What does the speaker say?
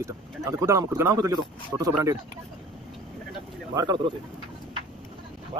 System. अब तो खुद नाम, खुद का नाम खुद कर लियो तो छोटो सो ब्रांडेड। बाहर का करो थे।